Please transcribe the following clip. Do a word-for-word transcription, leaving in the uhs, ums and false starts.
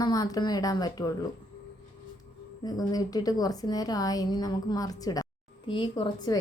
മാത്രമേ ഇടാൻ പറ്റുള്ളൂ. ഇട്ടിട്ട് കുറച്ച് നേരമായി. ഇനി നമുക്ക് മറിച്ചിടാം. തീ കുറച്ച്.